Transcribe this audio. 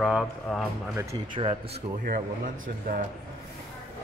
Rob. I'm a teacher at the school here at Woodlands, and